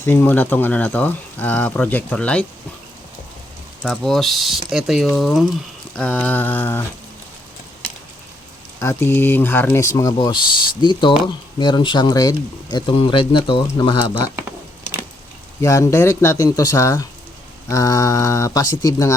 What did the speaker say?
Din muna tong ano na to, projector light. Tapos ito yung ating harness, mga boss. Dito meron siyang red, itong red na to na mahaba. Yan, direct natin to sa positive ng